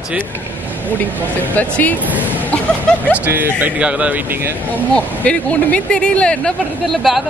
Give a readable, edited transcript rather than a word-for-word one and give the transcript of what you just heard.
Boarding pass எடுத்தாச்சு. Next ஃப்ளைட்டுக்காக தான் waiting. ஆமாம், எனக்கு ஒன்றுமே தெரியல, என்ன பண்ணுறது இல்லை. பேக்.